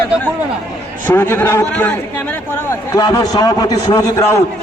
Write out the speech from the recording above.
সুরজিৎ রাউতকে, ক্লাবের সভাপতি সুরজিৎ রাউত।